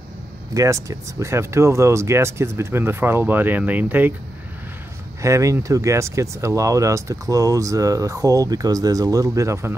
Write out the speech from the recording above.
Gaskets. We have two of those gaskets between the throttle body and the intake. Having two gaskets allowed us to close the hole because there's a little bit of an